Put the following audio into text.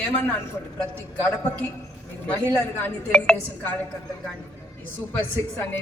ఏమన్నా అనుకోండి, ప్రతి గడపకి మీరు మహిళలు కానీ తెలుగుదేశం కార్యకర్తలు కానీ ఈ సూపర్ 6 అనేది.